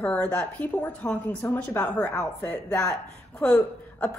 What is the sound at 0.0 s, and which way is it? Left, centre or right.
Speech, centre.